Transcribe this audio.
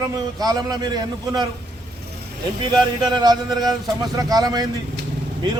కాలంలో మీరు ఎన్నుకున్నారు. ఎంపీ గారు ఈటల రాజేందర్ గారు సంవత్సర కాలమైంది. మీరు.